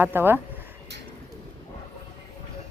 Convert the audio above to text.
ಆತವ.